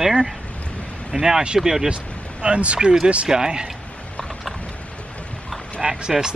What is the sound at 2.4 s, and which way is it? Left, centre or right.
Speech, right.